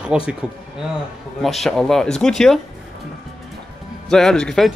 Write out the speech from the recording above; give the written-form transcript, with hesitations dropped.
Rausgeguckt. Ja, korrekt. MashaAllah. Ist gut hier? Sei ehrlich, gefällt